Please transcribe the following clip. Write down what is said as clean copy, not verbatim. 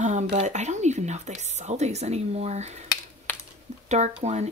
But I don't even know if they sell these anymore. Dark one.